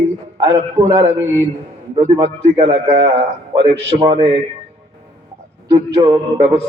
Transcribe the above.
আর রব্বুল আলামিন, নদীমাতৃক এলাকা, অনেক সময় অনেক দুর্যোগ ব্যবস্থা।